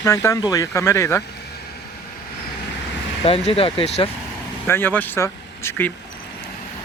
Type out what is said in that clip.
Dolayı kamerayı da. Bence de arkadaşlar, ben yavaşça çıkayım.